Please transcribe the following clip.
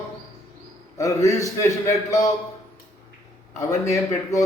Registration ఎట్లో అవన్నీ ఏం పెట్టుకో.